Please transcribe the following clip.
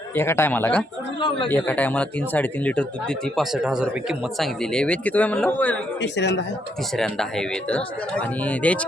एका टायमाला का? एका टायमाला 3-3.5 लिटर दूध देते. 65,000 रुपये किंमत सांगितलेली आहे. वेत किती आहे म्हणलं? तिसऱ्यांदा आहे. तिसऱ्यांदा आहे वेत. आणि द्यायची?